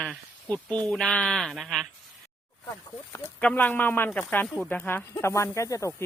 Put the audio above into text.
ขุดปูนานะคะ ก่อนคุด กำลังเมามันกับการขุดนะคะ ตะวันก็จะตก